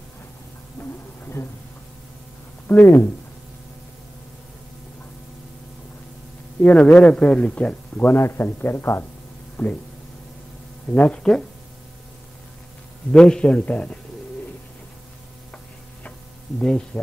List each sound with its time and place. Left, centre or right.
0.7 s a sound: left
2.7 s speech: left
6.6 s speech: left
9.6 s speech: centre
11.3 s speech: centre
13.1 s speech: centre
16.5 s speech: centre